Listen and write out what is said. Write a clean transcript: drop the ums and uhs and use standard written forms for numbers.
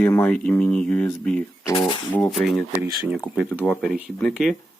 і mini USB, то було прийнято рішення купити два перехідники.